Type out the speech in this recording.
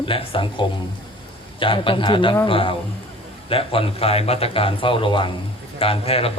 และสังคม จากปัญหาดังกล่าว และผ่อนคลายมาตรการเฝ้าระวังการแพร่ระบาด